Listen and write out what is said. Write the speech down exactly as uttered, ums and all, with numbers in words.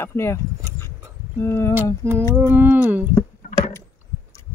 គ្នា។